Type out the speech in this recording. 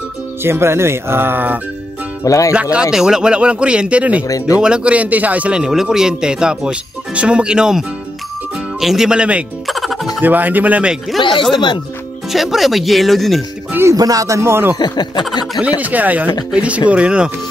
Siyempre ano eh, Walang ice, blackout eh. Walang kuryente dun eh. Walang kuryente. Di ba, walang kuryente sa island eh. Walang kuryente. Tapos, gusto mo mag-inom. Eh, hindi malamig. Di ba? Hindi malamig. May ice naman. Siyempre, may yelo dun eh. Di ba? Eh, banatan mo, ano? Malinis kaya yun? Pwede siguro yun, ano?